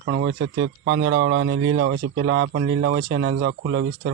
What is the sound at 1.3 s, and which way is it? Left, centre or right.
Speech, right.